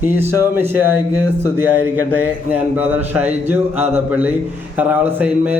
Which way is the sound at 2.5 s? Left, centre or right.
Centre.